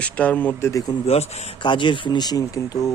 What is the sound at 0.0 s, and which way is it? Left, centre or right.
Speech, left.